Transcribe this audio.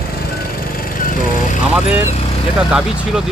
তো আমাদের যেটা দাবি ছিল।